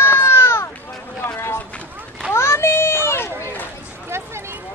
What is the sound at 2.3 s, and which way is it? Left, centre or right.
Children playing, left.